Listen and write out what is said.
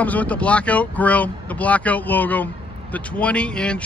Comes with the blackout grille, the blackout logo, the 20-inch